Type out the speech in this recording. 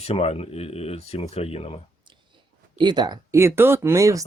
Всіма цими країнами. І так, і тут ми.